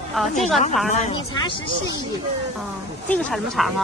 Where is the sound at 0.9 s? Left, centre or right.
Left.